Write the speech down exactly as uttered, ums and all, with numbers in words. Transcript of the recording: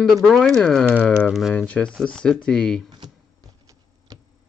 De Bruyne, Manchester City.